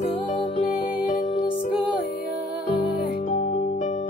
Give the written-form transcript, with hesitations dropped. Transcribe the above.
Schoolmate in the schoolyard.